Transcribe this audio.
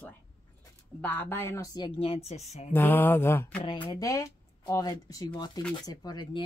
Baba eno s jagnjence sedi, Da. prede, ove životinjice pored nje.